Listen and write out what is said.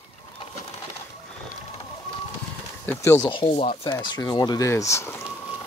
It feels a whole lot faster than what it is.